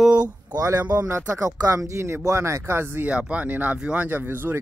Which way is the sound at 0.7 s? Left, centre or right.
Right.